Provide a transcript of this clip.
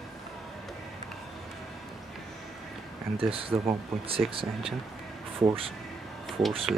And this is the 1.6 engine, four cylinder.